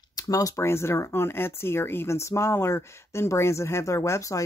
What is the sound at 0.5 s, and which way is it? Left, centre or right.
Speech, left.